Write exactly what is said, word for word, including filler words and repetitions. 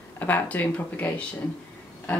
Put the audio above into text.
about doing propagation.